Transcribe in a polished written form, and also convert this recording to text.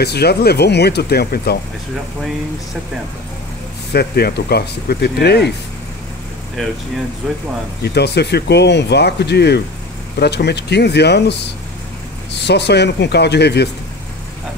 Isso já levou muito tempo, então. Isso já foi em 70. 70, o carro 53? Eu tinha 18 anos. Então você ficou um vácuo de praticamente 15 anos só sonhando com carro de revista.